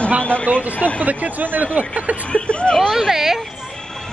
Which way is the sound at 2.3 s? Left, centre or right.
Left.